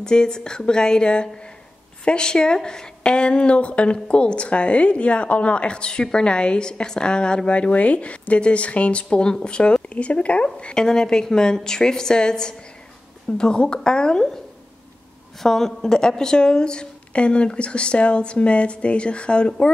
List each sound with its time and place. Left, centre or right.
0.0 s a woman's voice: centre
15.4 s a woman's voice: centre